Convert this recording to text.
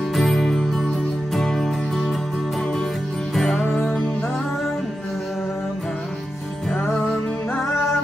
Na, na, na, na, na.